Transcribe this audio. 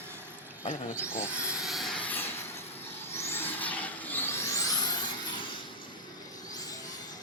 Banyak yang cekok.